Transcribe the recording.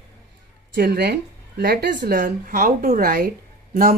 Children, let us learn how to write